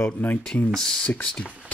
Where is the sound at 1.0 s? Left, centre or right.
Left.